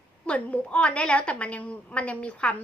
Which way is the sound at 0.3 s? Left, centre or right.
Centre.